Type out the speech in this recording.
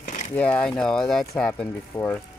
Yeah, I know, that's happened before.